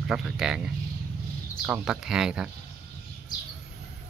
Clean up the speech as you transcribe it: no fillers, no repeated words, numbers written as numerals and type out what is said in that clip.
Rất là cạn, có 1 tấc 2 thôi.